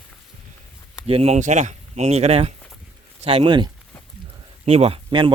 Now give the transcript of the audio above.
ยืนมองใช่ล่ะมองนี่ก็ได้นะ ซ้ายมือนี่ นี่บ่แม่นบ่